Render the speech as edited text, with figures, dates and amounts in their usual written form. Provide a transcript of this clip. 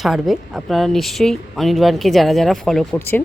ছাড়বে। আপনারা নিশ্চয়ই অনির্বাণকে যারা যারা ফলো করছেন।